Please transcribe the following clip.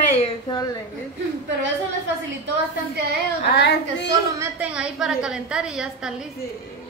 Pero eso les facilitó bastante a ellos, ¿verdad? Porque solo meten ahí para calentar y ya está listo. Sí.